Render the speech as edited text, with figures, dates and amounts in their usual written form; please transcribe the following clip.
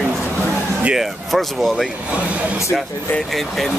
Yeah, first of all, they See, and